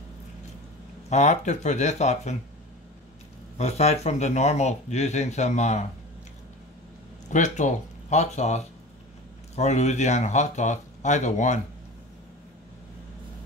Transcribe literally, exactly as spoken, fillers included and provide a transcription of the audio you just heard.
I opted for this option, aside from the normal using some uh, Crystal hot sauce or Louisiana hot sauce, either one.